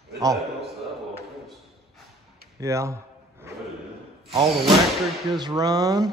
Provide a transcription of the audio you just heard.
Oh. Yeah. All the electric is run.